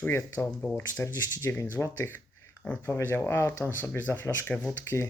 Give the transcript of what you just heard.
To było 49 zł. On powiedział, a to on sobie za flaszkę wódki.